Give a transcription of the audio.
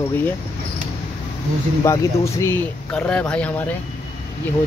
हो गई है, दूसरी बाकी दूसरी कर रहा है भाई हमारे, ये हो।